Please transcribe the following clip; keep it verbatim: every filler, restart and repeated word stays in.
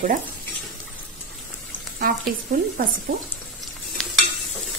కూడా. Half tea spoon పసుపు.